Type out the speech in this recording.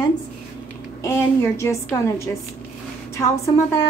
And you're just going to just toss them about.